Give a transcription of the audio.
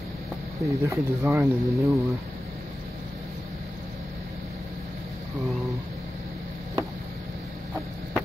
Pretty different design than the new one.